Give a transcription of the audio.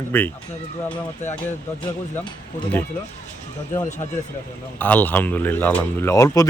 থাকবেই। আপনাদের দোয়া আল্লাহর মতে আগে 10 জোড়া করেছিলাম, কত কম ছিল, 10 জোড়ার মধ্যে 7 জোড়া ছিল আল্লাহর মতে। আলহামদুলিল্লাহ, আলহামদুলিল্লাহ। অল্প।